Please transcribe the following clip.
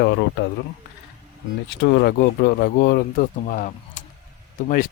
ಅವರು ಔಟಾದರು. ನೆಕ್ಸ್ಟು ರಘು ಒಬ್ಬರು. ರಘು ಅವರಂತೂ ತುಂಬ ತುಂಬ ಇಷ್ಟ.